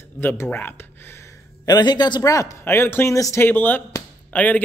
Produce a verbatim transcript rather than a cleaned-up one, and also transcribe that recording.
The brap. And I think that's a wrap. I gotta clean this table up. I gotta get